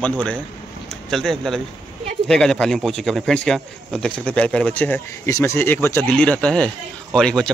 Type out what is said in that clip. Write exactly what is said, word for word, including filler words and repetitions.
बंद हो रहे हैं, चलते हैं फिलहाल अभी। हे गाइस, फाइनली हम पहुंच चुके हैं अपने फ्रेंड्स के यहाँ। तो देख सकते हैं प्यारे प्यारे बच्चे हैं। इसमें से एक बच्चा दिल्ली रहता है और एक बच्चा।